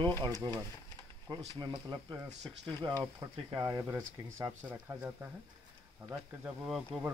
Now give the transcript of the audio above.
और गोबर को उसमें मतलब 60-40 का एवरेज के हिसाब से रखा जाता है। रख के जब वो गोबर।